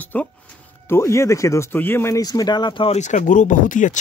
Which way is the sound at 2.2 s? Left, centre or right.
Left.